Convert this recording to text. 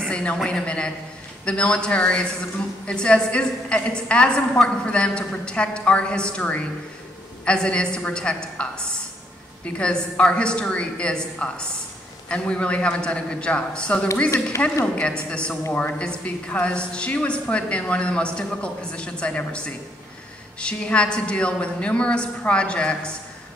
Say, now wait a minute, the military, it's as important for them to protect our history as it is to protect us, because our history is us, and we really haven't done a good job. So the reason Kendall gets this award is because she was put in one of the most difficult positions I'd ever seen. She had to deal with numerous projects.